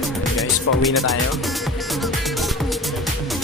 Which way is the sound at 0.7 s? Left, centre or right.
Left.